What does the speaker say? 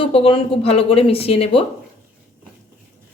উপকরণ খুব ভালো করে মিশিয়ে নেব।